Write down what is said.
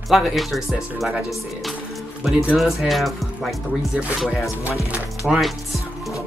Like an extra accessory, like I just said. But it does have like three zippers, so it has one in the front, a